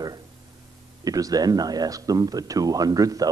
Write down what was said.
It was then I asked them for 200,000.